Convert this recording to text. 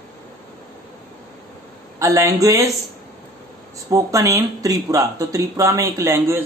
A language spoken in Tripura, तो त्रिपुरा में एक लैंग्वेज।